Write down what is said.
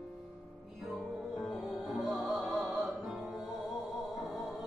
夜の。